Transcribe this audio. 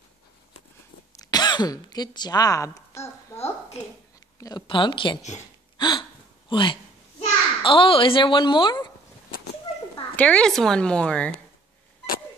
Good job. A pumpkin. A pumpkin. What? Yeah. Oh, is there one more? There is one more.